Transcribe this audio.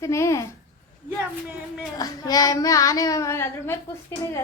ಎಮ್ಮೆ ಆನೆ ಅದ್ರ ಮೇಲೆ ಕೂಸ್ತೀನಿ.